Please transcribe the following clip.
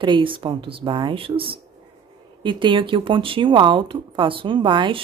3 pontos baixos. E tenho aqui o pontinho alto, faço um baixo.